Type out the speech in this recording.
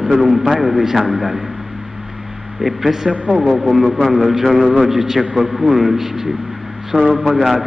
Per un paio di sandali. E pressappoco come quando al giorno d'oggi c'è qualcuno che dice: sì, sono pagati.